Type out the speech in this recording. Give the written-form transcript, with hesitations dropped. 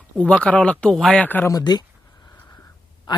उभा करावा लागतो वाय आकारामध्ये.